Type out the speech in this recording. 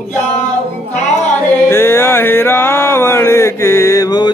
अहि रावण की।